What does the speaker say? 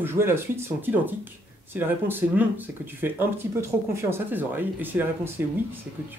Jouer à la suite sont identiques? Si la réponse est non, c'est que tu fais un petit peu trop confiance à tes oreilles, et si la réponse est oui, c'est que tu